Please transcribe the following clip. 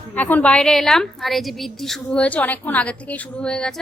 এখন বাইরে এলাম, আর এই যে বৃদ্ধি শুরু হয়েছে, অনেকক্ষণ আগে থেকেই শুরু হয়ে গেছে।